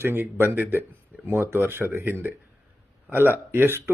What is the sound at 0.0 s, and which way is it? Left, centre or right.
Speech, right.